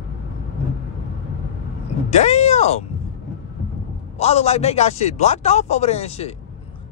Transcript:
Damn. Why look like they got shit blocked off over there and shit.